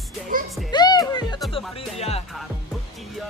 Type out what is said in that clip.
Ih, já tá sofrido já.